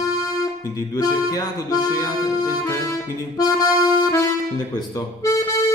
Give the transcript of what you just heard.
Quindi 2 cerchiato, 2 cerchiato e il 3, quindi è questo.